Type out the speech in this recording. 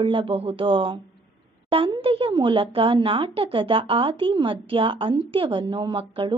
ಕೊಳ್ಳಬಹುದು. ತಂದೆಯ ಮೂಲಕ ನಾಟಕದ ಆದಿ ಮಧ್ಯ ಅಂತ್ಯವನ್ನು ಮಕ್ಕಳು.